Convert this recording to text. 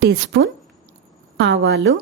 Tea spoon ఆవాలు.